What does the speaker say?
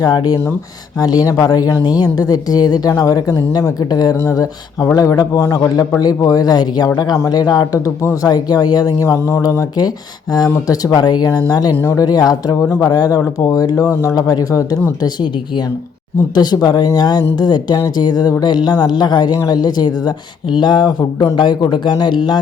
ചാടിയെന്നും അലീന പറയുകയാണ്. നീ എന്ത് തെറ്റ് ചെയ്തിട്ടാണ് അവരൊക്കെ നിന്നെ മെക്കിട്ട് കയറുന്നത്? അവളെവിടെ പോകണം? കൊല്ലപ്പള്ളി പോയതായിരിക്കും. അവിടെ കമലയുടെ ആട്ടുതുപ്പും സഹിക്കാൻ വയ്യാതെ ഇങ്ങ് വന്നോളൂ എന്നൊക്കെ മുത്തശ്ശി പറയുകയാണ്. എന്നാൽ എന്നോടൊരു യാത്ര പോലും പറയാതെ അവൾ പോയല്ലോ എന്നുള്ള പരിഭവത്തിൽ മുത്തശ്ശി ഇരിക്കുകയാണ്. മുത്തശ്ശി പറയും, ഞാൻ എന്ത് തെറ്റാണ് ചെയ്തത്? ഇവിടെ എല്ലാം നല്ല കാര്യങ്ങളല്ലേ ചെയ്തത്. എല്ലാ ഫുഡും ഉണ്ടാക്കി കൊടുക്കാനും എല്ലാം.